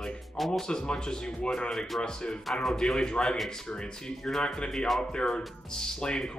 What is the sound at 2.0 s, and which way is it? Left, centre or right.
Speech, left.